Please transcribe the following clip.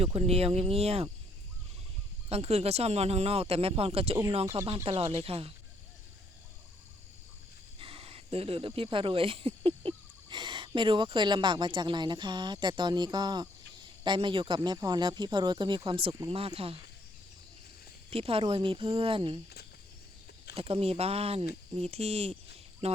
อยู่คนเดียวเงียบๆกลางคืนก็ชอบนอนข้างนอก แต่แม่พรก็จะอุ้มน้องเข้าบ้านตลอดเลยค่ะ ดูดูดูพี่พารวย ไม่รู้ว่าเคยลำบากมาจากไหนนะคะ แต่ตอนนี้ก็ได้มาอยู่กับแม่พรแล้วพี่พารวยก็มีความสุขมากๆค่ะ พี่พารวยมีเพื่อน แต่ก็มีบ้านมีที่นอน